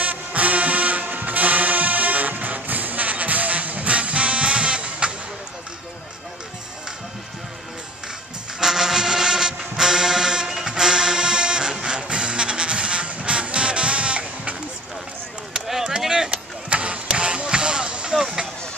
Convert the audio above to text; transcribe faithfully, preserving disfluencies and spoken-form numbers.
Hey, bring it in. One more time. Let's go.